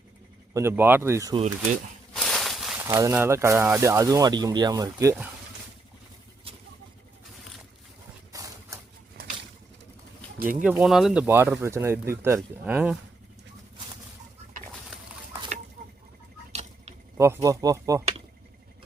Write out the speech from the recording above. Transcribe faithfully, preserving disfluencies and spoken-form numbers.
கொஞ்சம் border issue இருக்குது, அதனால் க அடி அதுவும் அடிக்க முடியாமல் இருக்குது. எங்கே போனாலும் இந்த பார்டர் பிரச்சனை இருந்துக்கிட்டு தான் இருக்குது. ஆ போ போ போ போ.